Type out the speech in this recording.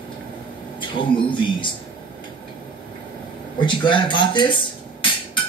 Home movies. Weren't you glad I bought this?